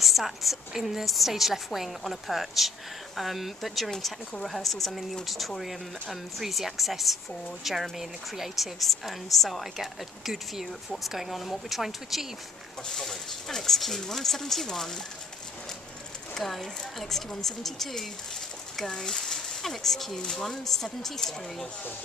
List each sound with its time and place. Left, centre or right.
0.0 s a woman's voice: centre
12.9 s speech: centre
16.3 s a woman's voice: centre